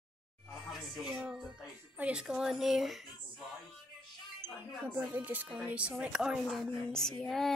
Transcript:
I just got a new. My brother just got a new Sonic Origins, yeah.